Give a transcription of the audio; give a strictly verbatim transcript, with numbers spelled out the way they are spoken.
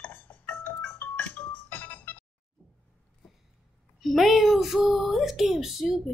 Man, fool, this game's stupid.